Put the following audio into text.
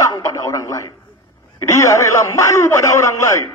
Pada orang lain. Dia rela malu pada orang lain.